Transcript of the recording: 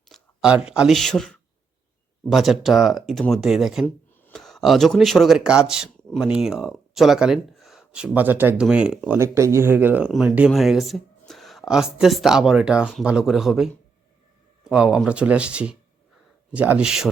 আর আলীশ্বর বাজারটা ইতিমধ্যে দেখেন, যখনই সড়কের কাজ মানে চলাকালীন বাজারটা একদমই অনেকটা ইয়ে হয়ে গেল, মানে ডিম হয়ে গেছে। আস্তে আস্তে আবার এটা ভালো করে হবে। আমরা চলে আসছি যে আলীশ্বর।